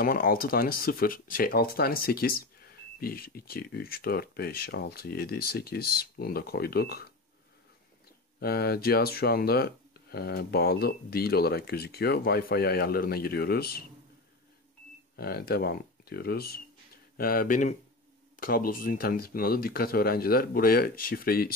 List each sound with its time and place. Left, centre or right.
0.0 s speech: left
8.4 s speech: left
15.1 s speech: left